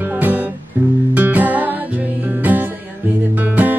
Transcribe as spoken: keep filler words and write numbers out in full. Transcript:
Our dreams, they are made up of.